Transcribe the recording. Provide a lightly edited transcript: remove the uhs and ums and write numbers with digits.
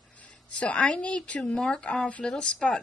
So I need to mark off little spots.